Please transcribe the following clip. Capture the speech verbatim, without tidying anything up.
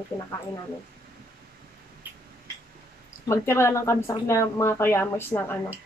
Kinakain namin. Magtira na lang kami sa kanila, mga kayamers, ng ano,